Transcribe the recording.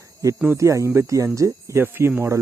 855 FE model.